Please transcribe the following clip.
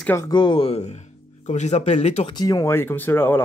Escargots, comme je les appelle, les tortillons, voyez, comme cela, voilà.